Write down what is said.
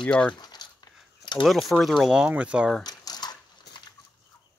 We are a little further along with our